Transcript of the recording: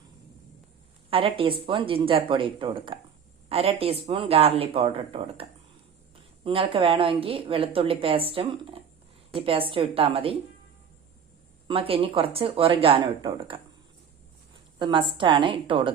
അര teaspoon ginger പൊടി ഇട്ട് കൊടുക്കാം. അര teaspoon garlic powder ഇട്ട് കൊടുക്കാം. നിങ്ങൾക്ക് വേണമെങ്കിൽ വെളുത്തുള്ളി പേസ്റ്റും ഇട്ടാൽ മതി. നമുക്കിനി കുറച്ച് ഒറിഗാനോ ഇട്ട് കൊടുക്കാം. ഇത് മസ്റ്റാണ് ഇട്ട് കൊടുക്കുക.